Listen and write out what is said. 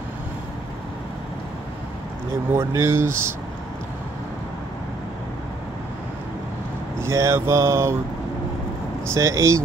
Any more news? You have said